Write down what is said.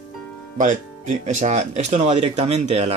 Vale, o sea, esto no va directamente a la